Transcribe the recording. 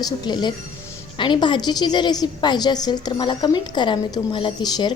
सुटलेले आहेत. आणि भाजीची जर रेसिपी पाहिजे असेल तर मला कमेंट करा, मी तुम्हाला ती शेअर.